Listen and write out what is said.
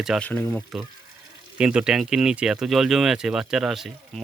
Arsenic মুক্ত, কিন্তু ট্যাঙ্কির নিচে এত জল জমে আছে, বাচ্চারা আসে।